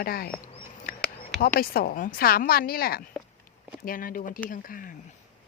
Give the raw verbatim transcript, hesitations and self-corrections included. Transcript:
ได้ เพาะไปสองสามวันนี่แหละ เดี๋ยวนะดูวันที่ข้างๆ